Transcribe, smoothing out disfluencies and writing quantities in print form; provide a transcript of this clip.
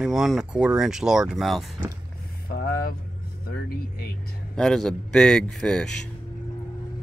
21 1/4 inch largemouth. 538. That is a big fish.